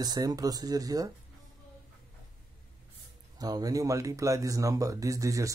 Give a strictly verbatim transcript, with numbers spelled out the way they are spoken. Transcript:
The same procedure here. Now when you multiply this number, these digits.